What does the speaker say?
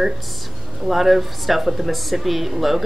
A lot of stuff with the Mississippi logo.